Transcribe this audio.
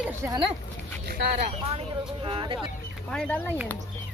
है ना सारा। हाँ, देखो पानी डालना ही है।